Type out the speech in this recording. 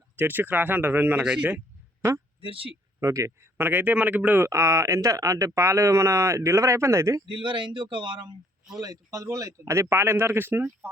Jersey cross అంటారు friends మనకైతే. Jersey. Okay, మనకైతే మనకి ఇప్పుడు ఎంత అంటే పాలు మన డెలివరీ అయిపోయింది అయితే? డెలివరీ అయింది, ఒక వారం రోజులు అవుతుంది, 10 రోజులు అవుతుంది. అదే పాలు ఎంత వరకు ఇస్తుంది?